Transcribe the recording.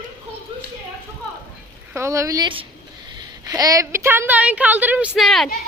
Koltuğu şey ya, çok ağır. Olabilir. Bir tane daha ön kaldırır mısın Eren?